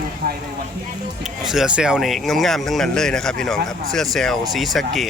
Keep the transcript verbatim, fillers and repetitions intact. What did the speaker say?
เสื้อแซวนี่งามๆทั้งนั้นเลยนะครับพี่น้องครับเสื้อแซวศรีสะเกษ